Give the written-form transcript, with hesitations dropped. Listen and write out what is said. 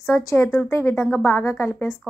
So చేతులతో ఈ విధంగా బాగా కలిపేసుకోవాలి.